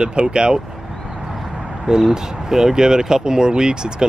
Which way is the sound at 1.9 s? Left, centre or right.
Centre.